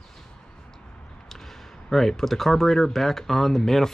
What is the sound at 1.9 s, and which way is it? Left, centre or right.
Speech, centre.